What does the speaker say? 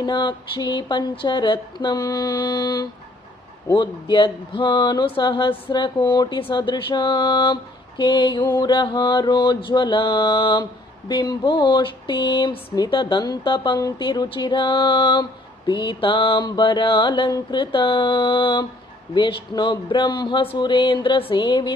Meenakshi पञ्चरत्नम्। उद्यद्भानुसहस्रकोटिसदृशां केयूरहारोज्ज्वलां बिम्बोष्टीं स्मितदन्तपङ्क्तिरुचिरां पीताम्बरालङ्कृतां विष्णुब्रह्मसुरेन्द्रसेवितां।